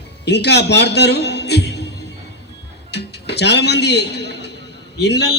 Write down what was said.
ఇంకా పాడతారు. చాలామంది ఇళ్ళ.